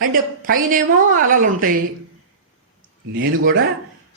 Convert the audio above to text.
అంటే పైనేమో అలలు ఉంటాయి, నేను కూడా.